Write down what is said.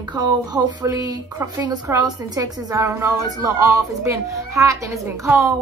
Cold, hopefully, fingers crossed in Texas. I don't know, it's a little off. It's been hot, then it's been cold.